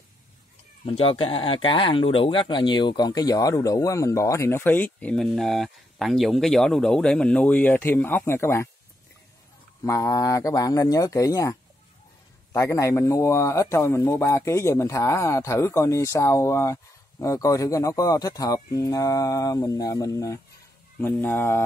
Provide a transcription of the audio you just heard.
Mình cho cá ăn đu đủ rất là nhiều, còn cái vỏ đu đủ á, mình bỏ thì nó phí, thì mình tận dụng cái vỏ đu đủ để mình nuôi thêm ốc nha các bạn. Mà các bạn nên nhớ kỹ nha, tại cái này mình mua ít thôi, mình mua 3 kg về mình thả thử coi như sao, coi thử coi nó có thích hợp mình.